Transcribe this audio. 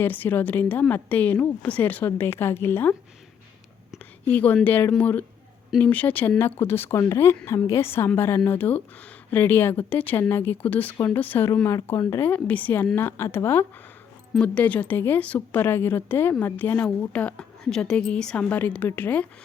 ಸೇರಿಸಿರೋದ್ರಿಂದ ಮತ್ತೆ ಏನು ಉಪ್ಪು ಸೇರಿಸೋದು ಬೇಕಾಗಿಲ್ಲ. ಈಗ ಒಂದೆರಡು ಮೂರು ನಿಮಿಷ ಚೆನ್ನಾಗಿ ಕುದಿಸ್ಕೊಂಡ್ರೆ ನಮಗೆ ಸಾಂಬಾರು ಅನ್ನೋದು ರೆಡಿಯಾಗುತ್ತೆ. ಚೆನ್ನಾಗಿ ಕುದಿಸ್ಕೊಂಡು ಸರ್ವ್ ಮಾಡಿಕೊಂಡ್ರೆ ಬಿಸಿ ಅನ್ನ ಅಥವಾ ಮುದ್ದೆ ಜೊತೆಗೆ ಸೂಪರಾಗಿರುತ್ತೆ. ಮಧ್ಯಾಹ್ನ ಊಟ ಜೊತೆಗೆ ಈ ಸಾಂಬಾರು ಇದ್ಬಿಟ್ರೆ.